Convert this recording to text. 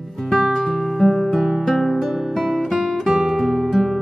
(no speech)